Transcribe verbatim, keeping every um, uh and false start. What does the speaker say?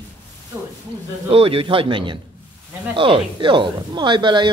Úgy, úgy, hagyd menjen. Úgy, jó van, majd belejön.